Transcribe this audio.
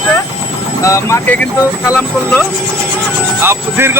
মাকে কিন্তু সালাম করলো। দীর্ঘ।